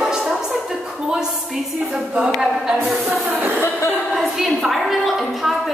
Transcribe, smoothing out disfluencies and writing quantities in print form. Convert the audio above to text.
Gosh, that was like the coolest species of bug I've ever seen. Has the environmental impact that